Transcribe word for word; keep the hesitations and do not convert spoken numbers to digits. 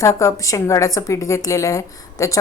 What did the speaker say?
अर्धा कप शेंगाड्याचं पीठ घेतलेलं आहे. त्याच्या.